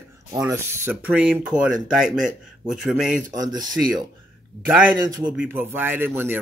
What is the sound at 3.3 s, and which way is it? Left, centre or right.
Speech, centre.